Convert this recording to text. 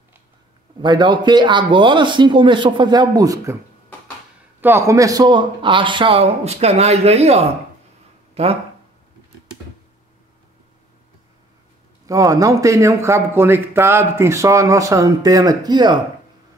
Vai dar ok. Agora sim começou a fazer a busca. Então, ó, começou a achar os canais aí, ó. Tá? Então, ó, não tem nenhum cabo conectado, tem só a nossa antena aqui, ó.